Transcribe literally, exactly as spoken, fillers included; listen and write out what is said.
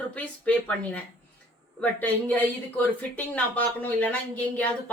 Rupees pay பண்ணினேன். But இங்கே இதுக்கு ஒரு ஃபிட்டிங் நான் பார்க்கணும், இல்லைன்னா இங்கே எங்கேயாவது.